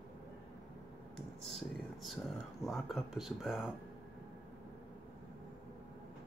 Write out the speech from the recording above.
Let's see, it's lockup is about